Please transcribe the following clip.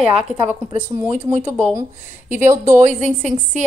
que tava com preço muito, muito bom. E veio dois essenciais.